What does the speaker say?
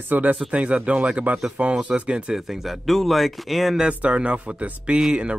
So that's the things I don't like about the phone. So let's get into the things I do like, and that's starting off with the speed and the